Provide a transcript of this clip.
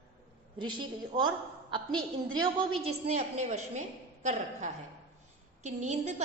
ऋषि और अपनी इंद्रियों को भी जिसने अपने वश में कर रखा है कि नींद।